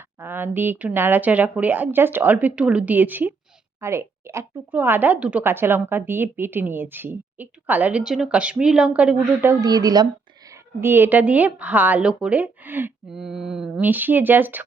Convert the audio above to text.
দিয়ে একটু নাড়াচাড়া করে আর জাস্ট অল্প একটু হলুদ দিয়েছি। আর এক টুকরো আদা, দুটো কাঁচা লঙ্কা দিয়ে বেটে নিয়েছি। একটু কালারের জন্য কাশ্মীরি লঙ্কার গুঁড়োটাও দিয়ে দিলাম। দিয়ে এটা দিয়ে ভালো করে মিশিয়ে জাস্ট।